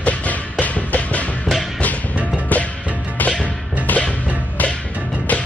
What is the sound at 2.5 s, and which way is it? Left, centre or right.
Music, left.